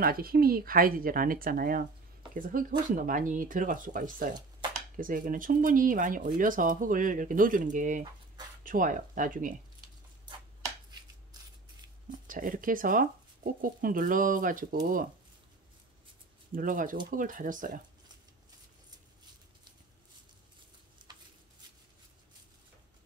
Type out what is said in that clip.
아직 힘이 가해지질 않았잖아요. 그래서 흙이 훨씬 더 많이 들어갈 수가 있어요. 그래서 여기는 충분히 많이 올려서 흙을 이렇게 넣어주는 게 좋아요. 나중에. 자, 이렇게 해서 꾹꾹꾹 눌러가지고 흙을 다졌어요.